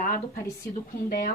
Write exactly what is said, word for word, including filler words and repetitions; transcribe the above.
Parecido com o dela.